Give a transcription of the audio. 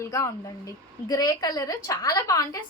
గా ఉందండి. Grey colour చాలా బాగుంటాయి.